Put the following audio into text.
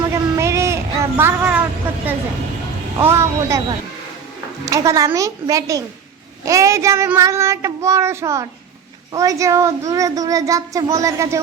আমাকে মেরে বারবার আউট করতেছে। ও আউট। এখন আমি ব্যাটিং। এই যে আমি মারলাম একটা বড় শট, ওই যে ও দূরে দূরে যাচ্ছে বলের কাছে।